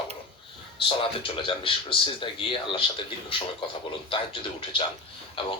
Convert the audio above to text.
বলুন, সলাতে চলে যান, বিশেষ করে সিজদা গিয়ে আল্লাহর সাথে দীর্ঘ সময় কথা বলুন, তাহাজ্জুদে উঠে যান এবং।